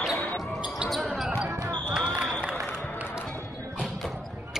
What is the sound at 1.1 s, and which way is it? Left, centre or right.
Basketball bounce, centre.